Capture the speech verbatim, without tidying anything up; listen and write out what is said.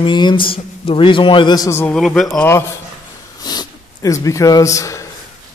Means, the reason why this is a little bit off is because